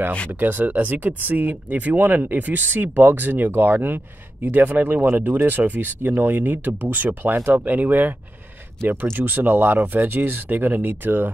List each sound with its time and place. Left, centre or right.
0.3 s speech: right
9.1 s speech: right